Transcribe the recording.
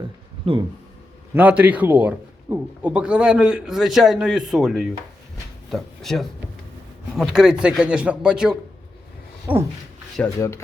Ну, натрій хлор. Ну, обикновеною звичайною солею. Так, зараз відкрити цей, звісно, бачок. Зараз я відкрию.